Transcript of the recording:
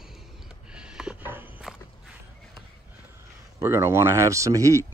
We're going to want to have some heat.